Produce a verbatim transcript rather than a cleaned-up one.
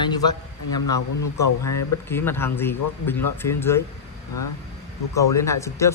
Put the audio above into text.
Như vậy anh em nào có nhu cầu hay bất kỳ mặt hàng gì có bình luận phía bên dưới. Đó. Nhu cầu liên hệ trực tiếp.